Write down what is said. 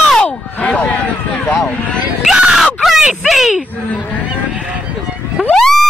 Go! Go, Gracie! Woo!